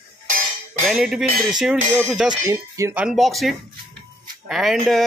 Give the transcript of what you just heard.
When it will received, you have to just unbox it and